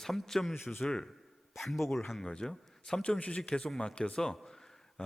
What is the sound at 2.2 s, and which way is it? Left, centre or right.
Speech, centre.